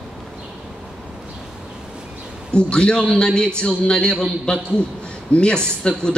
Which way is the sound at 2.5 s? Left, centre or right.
Centre.